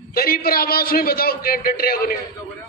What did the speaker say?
दरी पर आवाज में बताओ क्या डट रहा कोनी।